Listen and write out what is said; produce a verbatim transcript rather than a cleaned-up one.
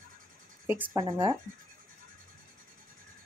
Fix பண்ணுங்கள்.